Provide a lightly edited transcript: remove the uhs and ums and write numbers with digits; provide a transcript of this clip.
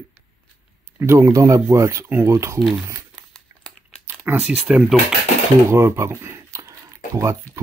Donc dans la boîte, on retrouve un système donc pour